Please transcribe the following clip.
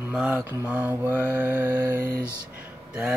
Mark my words. That.